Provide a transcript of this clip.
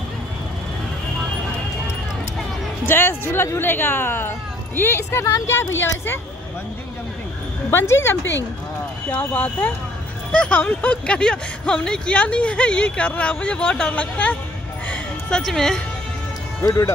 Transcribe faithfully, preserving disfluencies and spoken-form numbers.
जयस झूला झूलेगा। ये इसका नाम क्या है भैया वैसे? Bungee jumping. Bungee jumping, क्या बात है। हम लोग का हमने किया नहीं है, ये कर रहा है, मुझे बहुत डर लगता है सच में। गुड।